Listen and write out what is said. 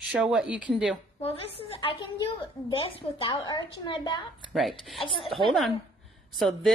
Show what you can do. Well, I can do this without arching my back. Right. Hold on. So this.